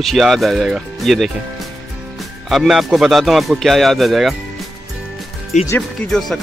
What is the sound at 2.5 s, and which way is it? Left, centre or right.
Speech, centre.